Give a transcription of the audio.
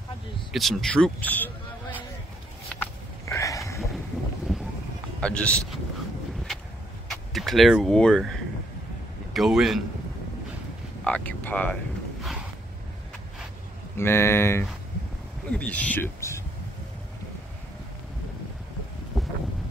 Get some troops. I just declare war. Go in. Occupy. Man, look at these ships.